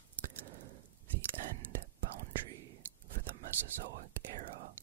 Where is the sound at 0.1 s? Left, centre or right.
Right.